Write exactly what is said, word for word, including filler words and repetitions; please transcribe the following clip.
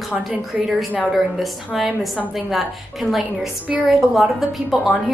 Content creators now during this time is something that can lighten your spirit. A lot of the people on here